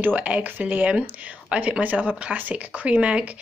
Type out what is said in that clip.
Egg for Liam. I picked myself up a classic cream egg.